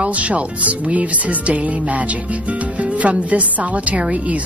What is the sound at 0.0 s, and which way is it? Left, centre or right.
Speech, right.